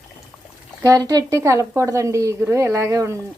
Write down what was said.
గరిటెట్టి కలపకూడదండి, ఇగురు ఇలాగే.